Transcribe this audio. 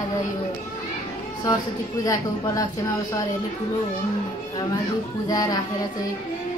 आज यो सरस्वती पूजाको उपलक्ष्यमा अब सरहरूले ठुलो होम पूजा राखेर चाहिँ।